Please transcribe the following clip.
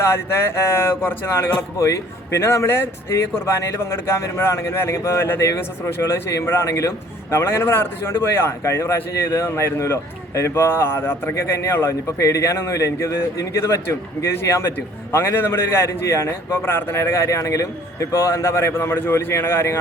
ആദ്യത്തെ കുറച്ച് നാളുകളൊക്കെ പോയി. പിന്നെ നമ്മൾ ഈ കുർബാനയിൽ പങ്കെടുക്കാൻ വരുമ്പോഴാണെങ്കിലും അല്ലെങ്കിൽ ഇപ്പോൾ വല്ല ദൈവിക ശുശ്രൂഷകൾ ചെയ്യുമ്പോഴാണെങ്കിലും നമ്മളങ്ങനെ പ്രാർത്ഥിച്ചുകൊണ്ട് പോയി, കഴിഞ്ഞ പ്രാവശ്യം ചെയ്തത് നന്നായിരുന്നല്ലോ, ഇനിയിപ്പോൾ അത് അത്രയ്ക്കൊക്കെ തന്നെയുള്ളൂ, ഇനിയിപ്പോൾ പേടിക്കാനൊന്നുമില്ല, എനിക്കിത് പറ്റും, എനിക്കിത് ചെയ്യാൻ പറ്റും. അങ്ങനെ നമ്മളൊരു കാര്യം ചെയ്യാണ്. ഇപ്പോൾ പ്രാർത്ഥനയുടെ കാര്യമാണെങ്കിലും ഇപ്പോൾ എന്താ പറയുക, ഇപ്പോൾ നമ്മൾ ജോലി ചെയ്യണ കാര്യങ്ങൾ.